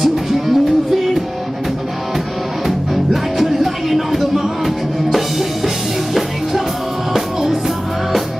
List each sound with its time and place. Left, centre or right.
0.0 s music: centre
2.6 s music: centre